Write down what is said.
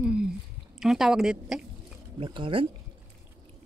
Anong tawag dito, te? Blackcurrant?